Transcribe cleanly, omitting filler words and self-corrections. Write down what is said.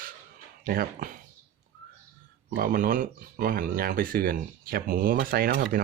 นี่ครับ บ่าวมานนท์ว่าหันย่างไปซื้อแคบหมูมาใส่เนาะครับพี่น้อง